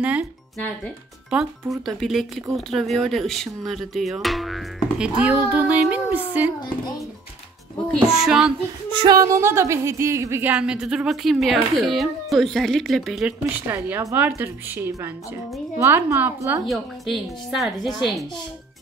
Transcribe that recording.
Ne? Nerede? Bak burada bileklik ultraviyole ışınları diyor. Hediye olduğuna emin misin? Ben değilim. Bakayım. Şu an ona da bir hediye gibi gelmedi. Dur bakayım bir bakayım. Özellikle belirtmişler ya. Vardır bir şey bence. Var mı abla? Yok, değilmiş. Sadece şeymiş.